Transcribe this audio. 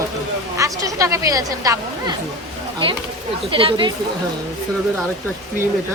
800 টাকা পেয়ে যাচ্ছেন ডাবল। হ্যাঁ, আর এটা হ্যাঁ, সেরাভের আরেকটা ক্রিম এটা।